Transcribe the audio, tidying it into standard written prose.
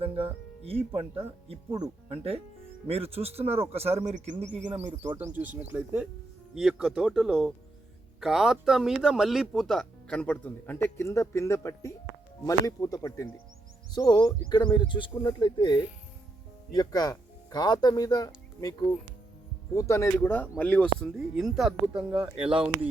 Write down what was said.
విధంగా ఈ పంట ఇప్పుడు అంటే మీరు చూస్తున్నారు, ఒక్కసారి మీరు కిందికి మీరు తోటను చూసినట్లయితే ఈ యొక్క తోటలో కాత మీద మళ్ళీ పూత కనపడుతుంది. అంటే కింద పిందె పట్టి మళ్ళీ పూత పట్టింది. సో ఇక్కడ మీరు చూసుకున్నట్లయితే ఈ యొక్క కాత మీద మీకు పూత అనేది కూడా మళ్ళీ వస్తుంది. ఇంత అద్భుతంగా ఎలా ఉంది?